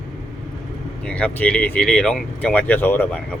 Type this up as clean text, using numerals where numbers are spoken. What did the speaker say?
นี่ครับ ทีรี่ทีรี่ลงจังหวัดยโสธรครับ